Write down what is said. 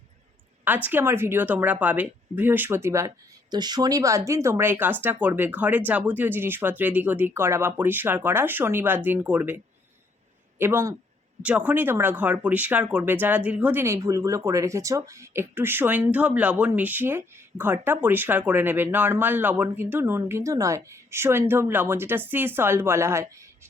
আজকে আমার ভিডিও তোমরা পাবে বৃহস্পতিবার, তো শনিবার দিন তোমরা এই কাজটা করবে। ঘরের যাবতীয় জিনিসপত্র এদিক ওদিক করা বা পরিষ্কার করা শনিবার দিন করবে। এবং যখনই তোমরা ঘর পরিষ্কার করবে, যারা দীর্ঘদিন এই ভুলগুলো করে রেখেছো, একটু সৈন্ধব লবণ মিশিয়ে ঘরটা পরিষ্কার করে নেবে। নর্মাল লবণ কিন্তু, নুন কিন্তু নয়, সৈন্ধব লবণ, যেটা সি সল্ট বলা হয়।